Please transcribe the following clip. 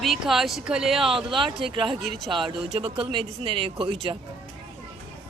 Bir karşı kaleye aldılar. Tekrar geri çağırdı hoca. Bakalım Edis'i nereye koyacak.